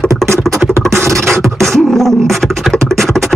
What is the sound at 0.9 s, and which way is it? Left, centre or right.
Beatboxing, right.